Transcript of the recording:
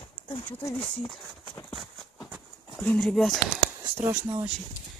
Там что-то висит. Блин, ребят, страшно очень.